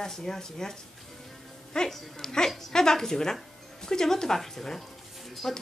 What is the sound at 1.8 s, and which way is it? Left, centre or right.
Speech, left.